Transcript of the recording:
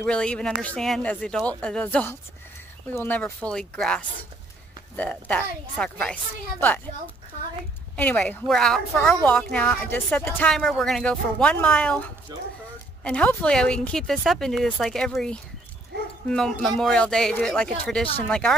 Really even understand as adults. We will never fully grasp that sacrifice. But anyway, we're out for our walk now. I just set the timer. We're gonna go for 1 mile, and hopefully we can keep this up and do this like every Memorial Day, do it like a tradition, like our